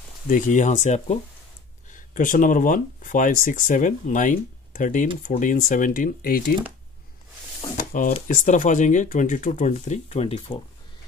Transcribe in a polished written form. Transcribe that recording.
देखिए यहाँ से आपको question number 1, 5, 6, 7, 9, 13, 14, 17, 18 और इस तरफ आ जाएंगे 22, 23, 24।